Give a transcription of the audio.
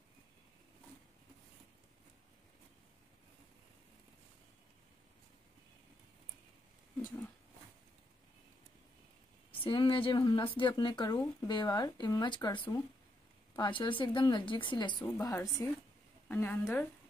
જો સેમ મેં જેમ હમણાં સુધી આપણે કરું બે વાર એમ જ કરશું. પાછળથી એકદમ નજીકથી લેશું બહારથી અને અંદર.